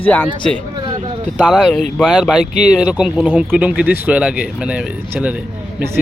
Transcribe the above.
যে আনছে, তো তারা মায়ের ভাই কি এরকম কোনো হুমকি টুমকি দিচ্ছিল এর আগে, মানে ছেলেরে?